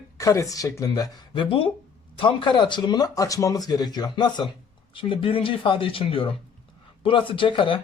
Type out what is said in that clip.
Karesi şeklinde. Ve bu tam kare açılımını açmamız gerekiyor. Nasıl? Şimdi birinci ifade için diyorum. Burası c kare.